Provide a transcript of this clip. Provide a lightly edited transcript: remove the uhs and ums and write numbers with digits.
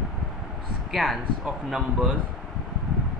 Scans of numbers.